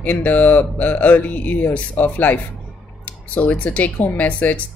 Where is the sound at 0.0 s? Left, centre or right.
Left.